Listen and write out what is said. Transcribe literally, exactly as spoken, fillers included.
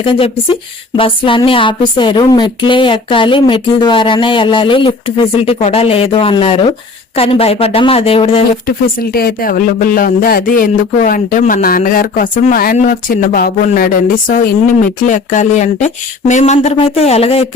అందుకని చెప్పేసి బస్సులన్నీ ఆపేశారు. మెట్లే ఎక్కాలి, మెట్ల ద్వారానే వెళ్ళాలి, లిఫ్ట్ ఫెసిలిటీ కూడా లేదు అన్నారు. కానీ భయపడ్డాము. ఆ దేవుడి లిఫ్ట్ ఫెసిలిటీ అయితే అవైలబుల్ లో ఉంది. అది ఎందుకు అంటే మా నాన్నగారి కోసం అండ్ మాకు చిన్న బాబు ఉన్నాడండి. సో ఇన్ని మెట్లు ఎక్కాలి అంటే మేమందరం అయితే ఎలాగ.